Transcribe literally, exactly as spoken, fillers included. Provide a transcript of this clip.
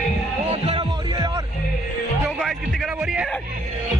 बहुत गर्म हो रही है यार। तो गाइस कितनी गर्म हो रही है।